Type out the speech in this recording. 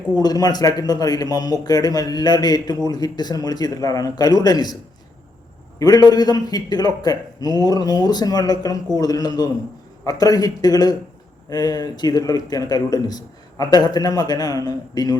കൂടുതൽ മനസ്സിലാക്കിയിട്ടുണ്ടോന്ന് അറിയില്ല. മമ്മൂക്കയുടെയും എല്ലാവരുടെയും ഏറ്റവും കൂടുതൽ ഹിറ്റ് സിനിമകൾ ചെയ്തിട്ടുള്ള ആളാണ് കലൂർ ഡെന്നിസ്. ഇവിടെയുള്ള ഒരുവിധം ഹിറ്റുകളൊക്കെ 100 സിനിമകളിലേക്കാളും കൂടുതലുണ്ടെന്ന് തോന്നുന്നു. അത്ര ഹിറ്റുകൾ ചെയ്തിട്ടുള്ള വ്യക്തിയാണ് കലൂർ ഡെന്നിസ്. അദ്ദേഹത്തിന്റെ മകനാണ് ഡിനു.